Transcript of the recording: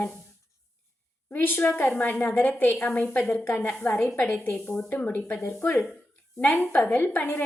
விஸ்வகர்மா நகரத்தை அமைப்பதற்கான வரைபடத்தை போட்டு முடிப்பதற்குள் நண்பகல் 12.